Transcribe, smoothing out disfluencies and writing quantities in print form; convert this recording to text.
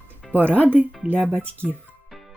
Поради для батьків.